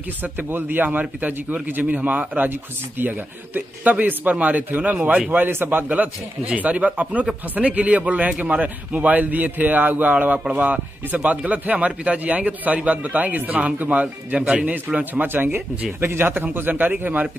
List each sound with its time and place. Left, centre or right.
0.2 s a man's voice: right
5.9 s a man's voice: right
15.2 s speech: right